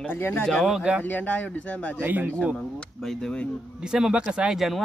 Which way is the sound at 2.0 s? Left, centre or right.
Right.